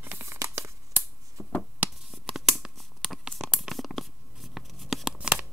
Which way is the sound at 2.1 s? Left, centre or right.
Centre.